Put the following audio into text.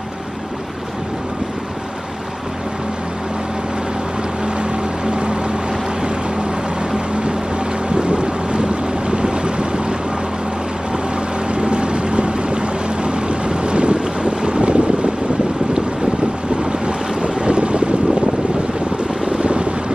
(no speech)